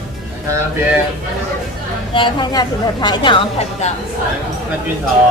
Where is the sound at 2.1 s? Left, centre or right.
Centre.